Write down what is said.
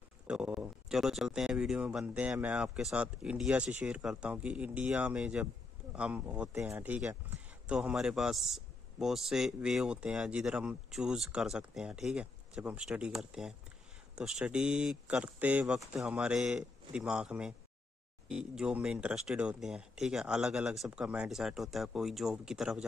तो चलो चलते हैं, वीडियो में बनते हैं। मैं आपके साथ इंडिया से शेयर करता हूँ कि इंडिया में जब हम होते हैं, ठीक है, तो हमारे पास बहुत से वे होते हैं जिधर हम चूज़ कर सकते हैं, ठीक है। जब हम स्टडी करते हैं तो स्टडी करते वक्त हमारे दिमाग में जो में इंटरेस्टेड होते हैं, ठीक है, अलग अलग सबका माइंड सेट होता है। कोई जॉब की तरफ।